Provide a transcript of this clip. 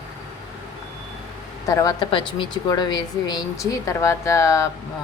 తర్వాత పచ్చిమిర్చి కూడా వేసి వేయించి తర్వాత.